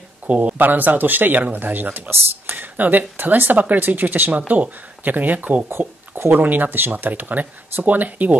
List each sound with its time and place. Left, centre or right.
0.3 s speech: right
5.7 s speech: right
6.3 s speech: right